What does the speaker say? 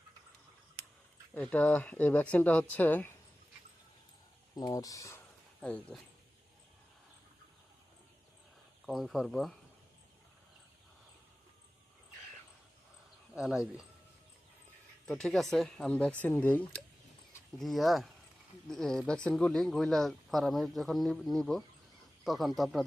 এই ভ্যাকসিনটা হচ্ছে আপনার এই যে কমিফার্মা NIB। তো ঠিক আছে, আমি ভ্যাকসিন দিই, দিয়া ভ্যাকসিনগুলি গুইলা ফার্মে যখন নিব তখন তো আপনাদের।